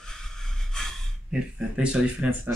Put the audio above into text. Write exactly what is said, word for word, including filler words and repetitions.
Perfetto, adesso la differenza tra